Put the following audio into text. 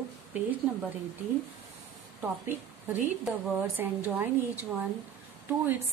Page number 18. Topic: read the words and join each one to its